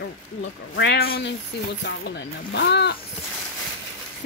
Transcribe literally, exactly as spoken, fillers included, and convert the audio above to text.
Look around and see what's all in the box.